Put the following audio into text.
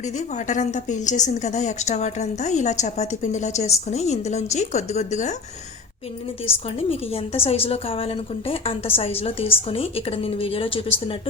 ఇది వాటర్ అంతా పీల్చేసింది కదా, ఎక్స్ట్రా వాటర్ అంతా ఇలా చపాతీ పిండిలా చేసుకుని ఇందులోంచి కొద్ది కొద్దిగా పిండిని తీసుకోండి. మీకు ఎంత సైజులో కావాలనుకుంటే అంత సైజులో తీసుకుని ఇక్కడ నేను వీడియోలో చూపిస్తున్నట్టు.